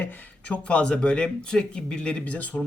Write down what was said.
Çok fazla böyle sürekli birileri bize sorumlu.